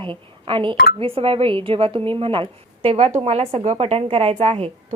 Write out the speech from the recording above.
आहे आणि 21व्या वेळी जेव्हा तुम्ही म्हणाल तेव्हा तुम्हाला सगळं पठण करायचं आहे.